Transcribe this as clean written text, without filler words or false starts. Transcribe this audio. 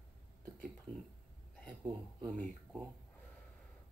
뜻깊은 해고 의미 있고.